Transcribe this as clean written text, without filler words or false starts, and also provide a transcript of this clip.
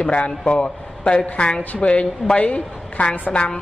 ចម្រើនពរទៅខាងឆ្វេង3 ខាងស្ដាំ។